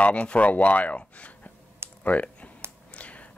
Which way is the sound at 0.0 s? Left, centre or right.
Left.